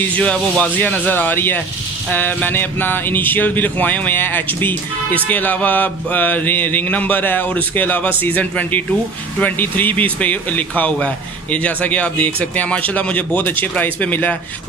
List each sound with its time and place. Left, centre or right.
0.2 s speech: centre